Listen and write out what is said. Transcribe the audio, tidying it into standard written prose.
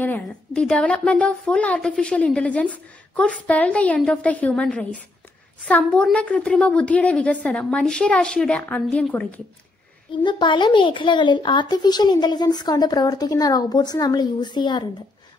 ഇങ്ങനെയാണ്: The development of full artificial intelligence could spell the end of the human race. സമ്പൂർണ്ണ കൃത്രിമ ബുദ്ധിയുടെ വികസനം മനുഷ്യരാശിയുടെ അന്ത്യം കുറിക്കും. ഇന്ന് പല മേഖലകളിൽ ആർട്ടിഫിഷ്യൽ ഇന്റലിജൻസ് കൊണ്ട് പ്രവർത്തിക്കുന്ന റോബോട്ട്സ് നമ്മൾ യൂസ് ചെയ്യാറുണ്ട്.